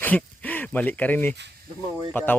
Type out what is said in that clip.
Mali ka rin eh. Lumawi ka.